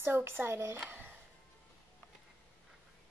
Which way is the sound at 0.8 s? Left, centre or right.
Right.